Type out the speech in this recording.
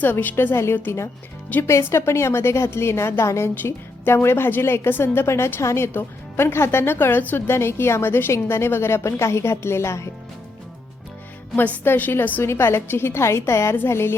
चविष्ट झाली होती ना. जी पेस्ट आपण यामध्ये घातली ना दाण्यांची, त्यामुळे भाजीला एकसंधपणा छान येतो, पण खाताना कळत सुद्धा नाही की यामध्ये शेंगदाणे वगैरे आपण काही घातलेलं आहे. मस्त अशी लसुणी पालकची ही थाळी तयार झालेली.